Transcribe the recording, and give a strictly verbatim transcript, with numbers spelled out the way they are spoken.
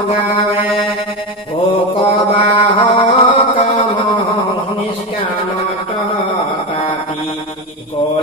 গাৱে। শোক বাহ কাম নিষ্কামত তাপি।